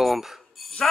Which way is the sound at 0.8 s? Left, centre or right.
Centre.